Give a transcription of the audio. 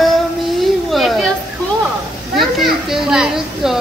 Tell me what. It feels cool. Look at the little